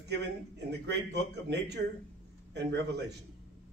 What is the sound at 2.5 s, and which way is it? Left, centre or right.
Speech, right.